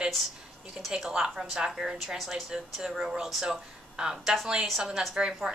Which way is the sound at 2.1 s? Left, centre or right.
Centre.